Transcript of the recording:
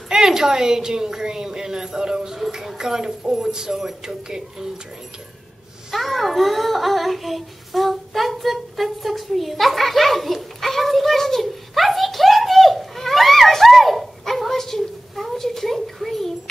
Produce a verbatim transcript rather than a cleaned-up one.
Anti-aging cream, and I thought I was looking kind of old, so I took it and drank it. Oh, oh, oh okay. Well, that's a, that sucks for you. That's candy. I have a question. I see candy. I have a question. I have a question. Why would you drink cream?